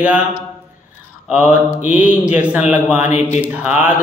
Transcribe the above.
और ये इंजेक्शन लगवाने पे धात।